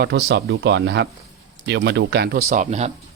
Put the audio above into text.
ก็ทดสอบดูก่อนนะครับ เดี๋ยวมาดูการทดสอบนะครับ